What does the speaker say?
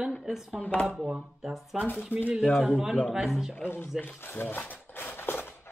Ist von Babor. Das 20 Milliliter, Ja, gut, klar. 39,60 Euro. Ja.